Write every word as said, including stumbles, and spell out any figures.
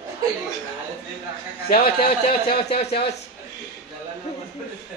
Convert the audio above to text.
ಶಾಬಾಷ್ ಶಾಬಾಷ್ ಶಾಬಾಷ್ ಶಾಬಾಷ್ ಶಾಬಾಷ್ ಶಾಬಾಷ್.